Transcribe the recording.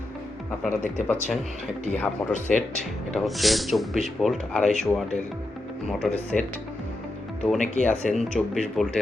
আপনারা দেখতে পাচ্ছেন একটি half motor set. এটা হচ্ছে 24 ভোল্ট 250 ওয়াটের মোটরের সেট। তো অনেকেই আছেন 24 ভোল্টের।